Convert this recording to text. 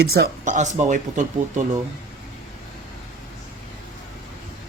Sa taas ba way putol-putol oh.